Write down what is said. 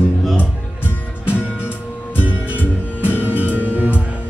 No.